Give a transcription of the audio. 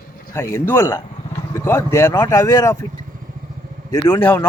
ఎందువల్ల? Because they are not aware of it, they don't have.